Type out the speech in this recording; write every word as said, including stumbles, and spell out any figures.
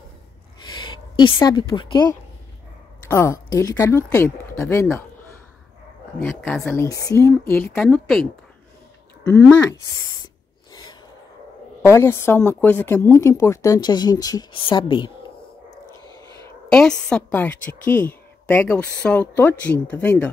E sabe por quê? Ó, ele tá no tempo, tá vendo, ó? A minha casa lá em cima, ele tá no tempo. Mas, olha só uma coisa que é muito importante a gente saber. Essa parte aqui pega o sol todinho, tá vendo, ó?